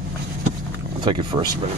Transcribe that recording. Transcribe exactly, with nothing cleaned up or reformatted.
I'll take it for a spin.